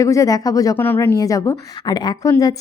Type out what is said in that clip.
গুজে দেখাবো যখন আমরা নিয়ে যাব। আর এখন যাচ্ছি।